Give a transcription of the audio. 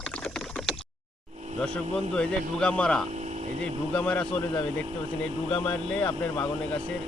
দর্শক বন্ধু, এই যে ডুগা মারা, এই যে ডুগা মারা চলে যাবে, দেখতে পাচ্ছেন। এই ডুগা মারলে আপনার বাগানের গাছের